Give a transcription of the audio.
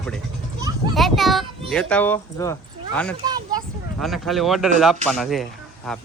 આપણે લેતા આવો. જો આને ખાલી ઓર્ડર જ આપવાના છે. હા.